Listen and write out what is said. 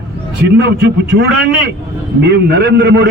చిన్న చూపు చూడండి. మేము నరేంద్ర మోడీ.